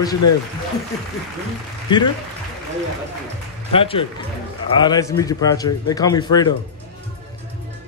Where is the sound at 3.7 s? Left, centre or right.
Centre.